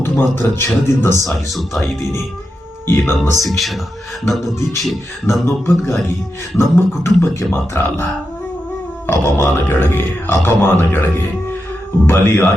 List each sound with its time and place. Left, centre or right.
0.0 s speech: left
1.3 s speech: centre
2.8 s speech: left
3.4 s speech: centre
5.2 s speech: left
9.0 s speech: left